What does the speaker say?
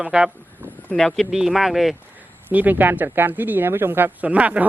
ชมครับ แนวคิดดีมากเลย นี่เป็นการจัดการที่ดีนะผู้ชมครับ ส่วนมากเรา